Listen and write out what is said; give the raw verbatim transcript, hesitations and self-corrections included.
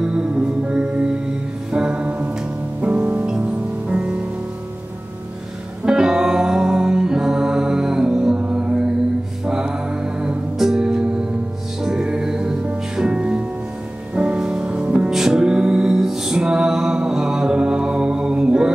Be found. All my life I've tested truth, but truth's not always.